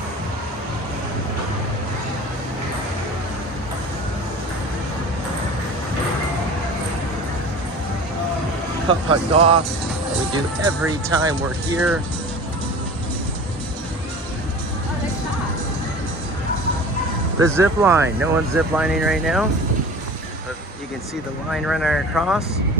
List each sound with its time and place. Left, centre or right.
8.8 s speech: centre
17.6 s speech: centre
21.5 s speech: centre